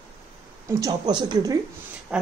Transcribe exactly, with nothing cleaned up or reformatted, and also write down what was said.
chopper circuitry. And